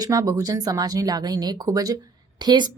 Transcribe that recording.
દેશમાં બહુજન સમાજની લાગણીને ખૂબ જ ઠેસ.